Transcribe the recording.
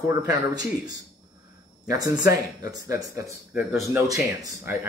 Quarter pounder with cheese. That's insane. There's no chance.